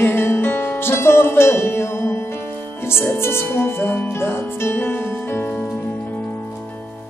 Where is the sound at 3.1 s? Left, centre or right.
Left.